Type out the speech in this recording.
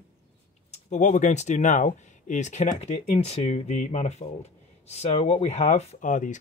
But what we're going to do now is connect it into the manifold. So what we have are these